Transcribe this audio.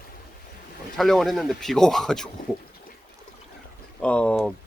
촬영을 했는데 비가 와가지고.